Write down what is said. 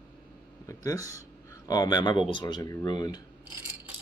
Like this. Oh man, my Bulbasaur is gonna be ruined.